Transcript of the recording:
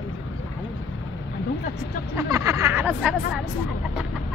농사 직접 짓는. 알았어, 알았어, 알았어.